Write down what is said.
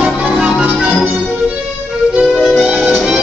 (no speech)